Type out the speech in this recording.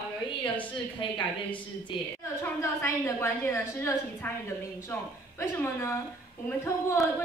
有意义的事可以改变世界。这个创造三赢的关键呢，是热情参与的民众。为什么呢？我们透过